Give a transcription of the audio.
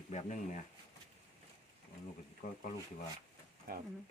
แบบหนึงแหม ลูกก็ลูกสิว่า ครับ